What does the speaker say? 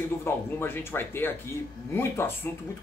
Sem dúvida alguma, a gente vai ter aqui muito assunto, muito